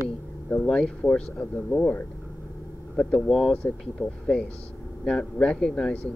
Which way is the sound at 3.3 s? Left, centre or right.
Centre.